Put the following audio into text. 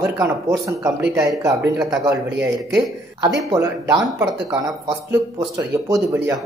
அவருக்கான portion complete ஆயிருக்கு அப்படின்ற தகவல் வெளியாயிருக்கு. அதே போல டான் படத்துக்கான first look poster எப்போது வெளியாகும்?